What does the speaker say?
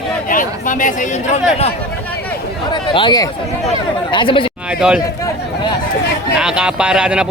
Yan, mamaya sa yung drone, ano? Okay. Asa ba si mga idol? Nakaparada na po.